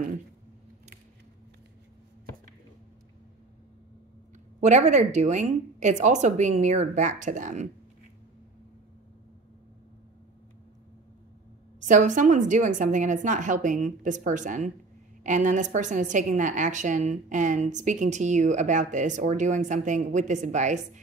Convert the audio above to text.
Whatever they're doing, it's also being mirrored back to them. So if someone's doing something and it's not helping this person, and then this person is taking that action and speaking to you about this or doing something with this advice,